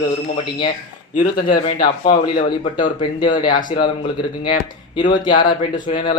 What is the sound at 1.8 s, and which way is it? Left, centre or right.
Speech, centre.